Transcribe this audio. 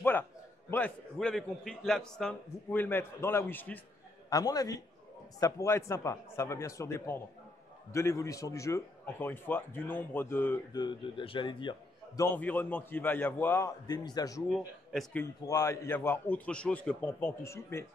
Voilà. Bref, vous l'avez compris, l'Abstinct, vous pouvez le mettre dans la wishlist. À mon avis, ça pourra être sympa. Ça va bien sûr dépendre de l'évolution du jeu, encore une fois, du nombre j'allais dire, d'environnements qu'il va y avoir, des mises à jour. Est-ce qu'il pourra y avoir autre chose que Pampan tout soupe? Mais